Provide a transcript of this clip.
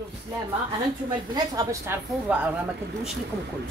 بسلامه. ها أنتم البنات غا باش تعرفوا راه ما كندويش لكم كلشي.